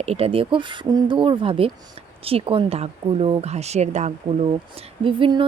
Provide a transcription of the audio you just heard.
এটা দিয়ে খুব সুন্দরভাবে চিকন দাগগুলো, ঘাসের দাগগুলো, বিভিন্ন।